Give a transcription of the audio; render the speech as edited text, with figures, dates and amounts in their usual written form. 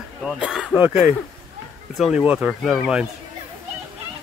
Done. Okay. It's only water, never mind.